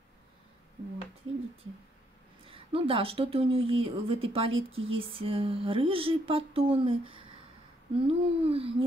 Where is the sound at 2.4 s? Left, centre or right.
Right.